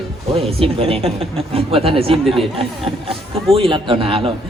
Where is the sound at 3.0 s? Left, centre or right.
Right.